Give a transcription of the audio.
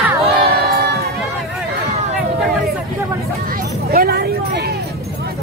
Kejar barisan, kejar barisan. Woi, lari, woi.